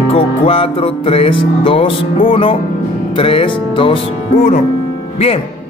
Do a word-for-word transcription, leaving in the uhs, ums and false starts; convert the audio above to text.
cuatro, tres, dos, uno, tres, dos, uno. Bien.